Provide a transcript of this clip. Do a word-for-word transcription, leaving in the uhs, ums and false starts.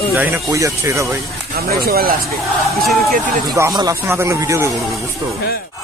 জানি না কই যাচ্ছে এরা ভাই। আমরা সবাই লাস্টে। তো আমরা লাস্টে না থাকলে ভিডিও কে করবো, বুঝতো?